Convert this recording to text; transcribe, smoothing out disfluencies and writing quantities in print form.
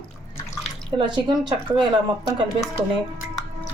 ఇలా చికెన్ చక్కగా ఇలా మొత్తం కలిపేసుకొని.